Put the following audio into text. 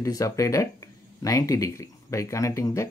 It is applied at 90 degree by connecting the